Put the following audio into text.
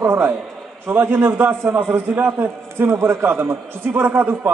Програє, що владі не вдасться нас розділяти цими барикадами, що ці барикади впадуть.